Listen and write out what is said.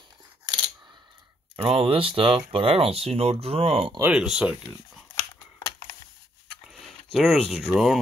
And all this stuff, but I don't see no drone. Wait a second. There's the drone.